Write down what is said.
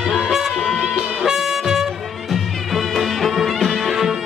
(no speech)